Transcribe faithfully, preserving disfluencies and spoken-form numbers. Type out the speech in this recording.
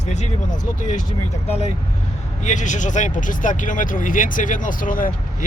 Zwiedzili, bo na zloty jeździmy i tak dalej. Jedzie się czasami po trzysta kilometrów i więcej w jedną stronę.